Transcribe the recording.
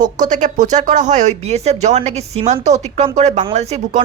পক্ষ থেকে প্রচার করা হয় ওই বিএসএফ জওয়ান নাকি সীমান্ত অতিক্রম করে বাংলাদেশি ভূখণ্ড।